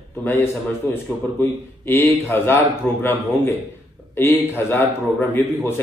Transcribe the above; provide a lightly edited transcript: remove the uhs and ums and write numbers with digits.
तो मैं ये समझता हूँ इसके ऊपर कोई 1000 प्रोग्राम होंगे, 1000 प्रोग्राम ये भी हो सकता।